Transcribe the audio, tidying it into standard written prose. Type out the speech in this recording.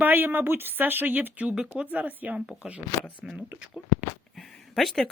Мабуть, все, що є в тюбику. От зараз я вам покажу. Зараз, минуточку. Бачите,